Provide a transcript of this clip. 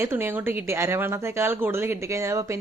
തുണി അങ്ങോട്ട് കിട്ടി. അരവണ്ണത്തേക്കാൾ കൂടുതൽ കിട്ടിക്കഴിഞ്ഞപ്പോൾ പിന്നെ.